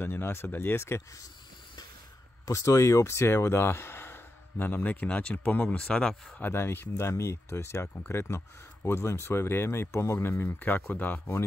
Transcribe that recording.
Nasada lijeske. Postoji i opcija, evo, da nam neki način pomognu sada, a da mi, to jest ja konkretno, odvojim svoje vrijeme i pomognem im kako da oni